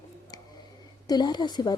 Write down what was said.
తులారాశి వారు.